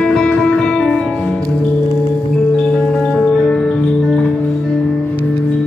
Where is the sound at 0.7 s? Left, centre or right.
Left.